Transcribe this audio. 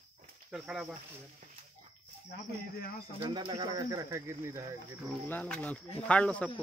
चल खड़ा बा। यहाँ पे यहाँ डंडा लगा लगा के रखा, गिर नहीं रहा है, गिर। बुला लो, बुला लो, उखाड़ लो सबको।